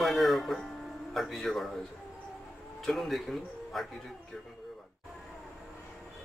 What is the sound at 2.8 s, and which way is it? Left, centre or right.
Speech, centre.